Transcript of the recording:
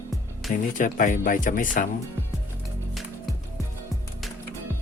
ในนี้จะไปใบจะไม่ซ้ำ